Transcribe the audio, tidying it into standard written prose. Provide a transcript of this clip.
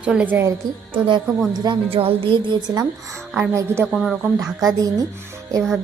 চলে যায় আর কি। তো দেখো বন্ধুরা, আমি জল দিয়ে দিয়েছিলাম আর ম্যাগিটা কোনো রকম ঢাকা দিইনি, এভাবে।